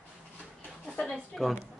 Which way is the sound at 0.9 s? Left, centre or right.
Centre.